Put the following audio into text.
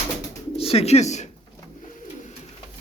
8.